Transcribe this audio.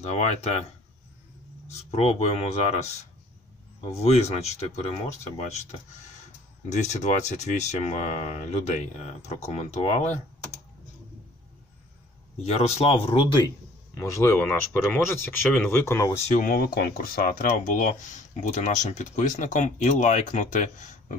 Давайте спробуємо зараз визначити переможця. Бачите, 228 людей прокоментували. Ярослав Рудий, можливо, наш переможець, якщо він виконав усі умови конкурсу. А треба було бути нашим підписником і лайкнути.